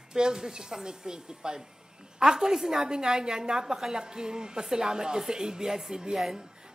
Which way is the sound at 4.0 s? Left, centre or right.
Right.